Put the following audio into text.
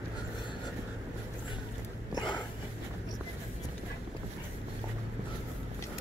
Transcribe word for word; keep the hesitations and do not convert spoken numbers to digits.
(no speech)